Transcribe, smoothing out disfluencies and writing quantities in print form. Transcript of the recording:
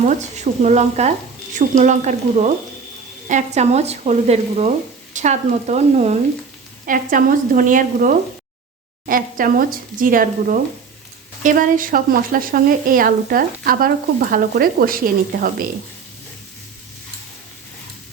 চামচ শুকনো লঙ্কার গুঁড়ো, 1 চামচ হলুদের গুঁড়ো, স্বাদ মতো নুন, 1 চামচ ধনিয়ার গুঁড়ো, 1 চামচ জিরার গুঁড়ো। এবারে সব মশলার সঙ্গে এই আলুটা আবারও খুব ভালো করে কষিয়ে নিতে হবে।